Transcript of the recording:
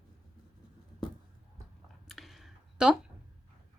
To.